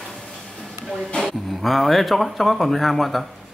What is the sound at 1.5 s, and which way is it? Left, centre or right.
Speech, centre.